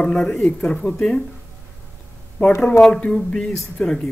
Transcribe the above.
Burner एक तरफ होते हैं। वाटर वाल ट्यूब भी इसी तरह की।